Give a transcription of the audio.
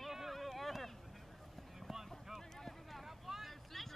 Only one, go.